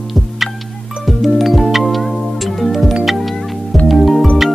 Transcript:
(no speech)